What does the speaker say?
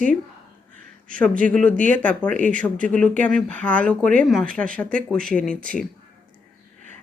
সবজিগুলো দিয়ে তারপর এই সবজিগুলোকে আমি ভালো করে মশলার সাথে কষিয়ে নিচ্ছি।